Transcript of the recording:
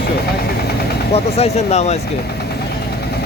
কত চাইছেন দাম আজকে?